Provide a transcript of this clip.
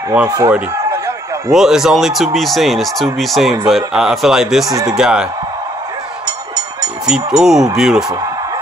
140. Well, it's only to be seen. It's to be seen, but I feel like this is the guy. If he, ooh, beautiful.